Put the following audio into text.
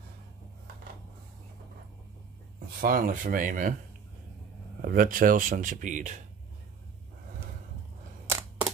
And finally from Amy, a red-tailed centipede.